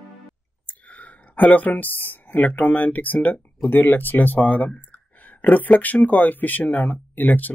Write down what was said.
Hello friends, ഇലക്ട്രോമാഗ്നറ്റിക്സിന്റെ പുതിയൊരു ലെക്ചറിലെ സ്വാഗതം. Reflection coefficient ആണ് ഈ ലെക്ചറിൽ.